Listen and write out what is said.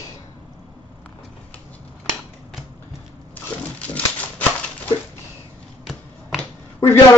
Quick. We've got